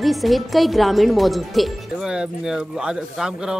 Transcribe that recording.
सहित कई ग्रामीण मौजूद थे। काम करा।